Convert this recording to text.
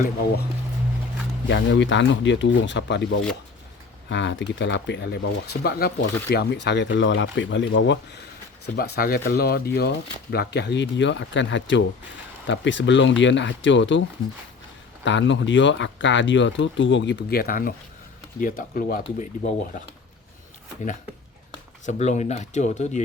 Balik bawoh. Jange wi tanoh dio turung sapa di bawoh. Ha, tu kito lapik balik bawoh. Sebab gapo Supi ambik sare telo lapik balik bawoh? Sebab sare telo dio belake hari dio akan haco. Tapi sebelum dio nak haco tu, tanoh dio, aka dio tu turung gi pege tanoh. Dio tok keluar tubik di bawoh doh. Ni nah. Sebelum dio nak haco tu, dio